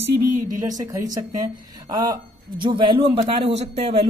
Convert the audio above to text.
भी डीलर से खरीद सकते हैं। जो वैल्यू हम बता रहे हो सकते हैं वैल्यू।